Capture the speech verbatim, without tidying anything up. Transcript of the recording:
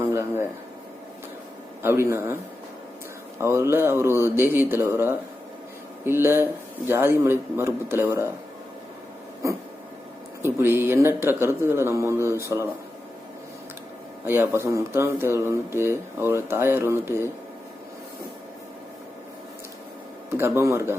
வாங்குறாங்க அப்படின்னா அவரில் அவர் ஒரு தேசிய தலைவரா இல்லை ஜாதி மறு மறுப்பு தலைவரா? இப்படி எண்ணற்ற கருத்துக்களை நம்ம வந்து சொல்லலாம். ஐயா பசும்பொன் முத்துராமலிங்க தேவர் வந்துட்டு அவரோட தாயார் வந்துட்டு கர்ப்பமாக இருக்காங்க.